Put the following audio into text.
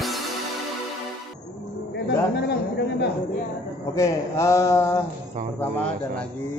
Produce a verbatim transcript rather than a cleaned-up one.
Oke, Bang, gimana Bang? Sidangnya Bang? Oke, uh, pertama dan lagi.